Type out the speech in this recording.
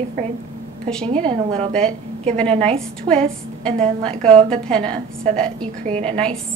Afraid pushing it in a little bit, give it a nice twist, and then let go of the pinna so that you create a nice